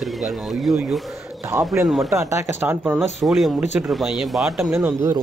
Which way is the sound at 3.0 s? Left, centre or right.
Centre.